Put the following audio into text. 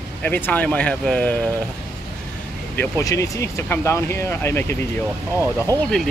Every time I have the opportunity to come down here, I make a video. Oh, the whole building.